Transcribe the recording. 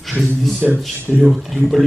64 Триполи.